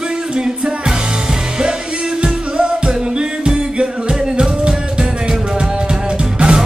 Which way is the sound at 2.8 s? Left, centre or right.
Right.